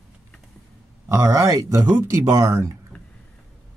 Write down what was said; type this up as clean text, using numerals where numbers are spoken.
All right, the Hoopty Barn.